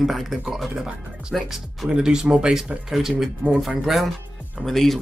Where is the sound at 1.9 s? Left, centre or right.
Centre.